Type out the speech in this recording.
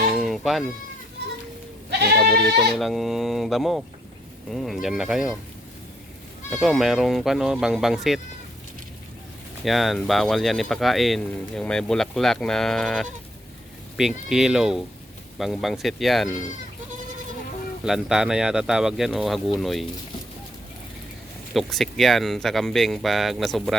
Pan. Yung paborito nilang damo. Diyan na kayo. Ako, mayroong pan, oh, bangbangsit. Yan, bawal yan ipakain. Yung may bulaklak na pink yellow. Bangbangsit yan. Lantana yata tawag yan o hagunoy. Toxic yan sa kambing pag nasobra.